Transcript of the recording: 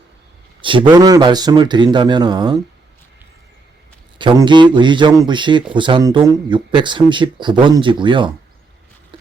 지번을 말씀을 드린다면은 경기 의정부시 고산동 639번지고요.